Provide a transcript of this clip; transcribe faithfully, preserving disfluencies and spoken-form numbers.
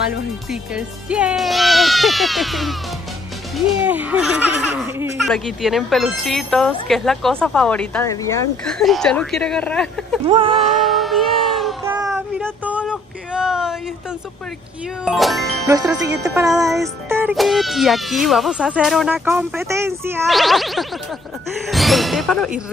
Los stickers. ¡Yeah! Yeah. Por aquí tienen peluchitos, que es la cosa favorita de Bianca. Ya lo quiere agarrar. ¡Wow, Bianca! Mira todos los que hay. Están súper cute. Nuestra siguiente parada es Target y aquí vamos a hacer una competencia. Estefano y